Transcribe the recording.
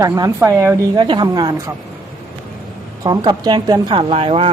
จากนั้นไฟ LED ก็จะทำงานครับ พร้อมกับแจ้งเตือนผ่านไลน์ว่า